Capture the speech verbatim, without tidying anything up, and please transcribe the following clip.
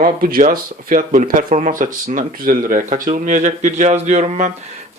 Ama bu cihaz fiyat bölü performans açısından üç yüz elli liraya kaçırılmayacak bir cihaz diyorum ben.